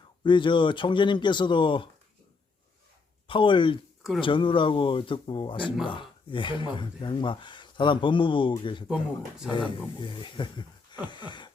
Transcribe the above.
우리 저 총재님께서도 파월 그럼. 전후라고 듣고 왔습니다. 예. 백마 부대. 백마 사단 법무부 계셨다. 법무부, 사단 법무부. 예.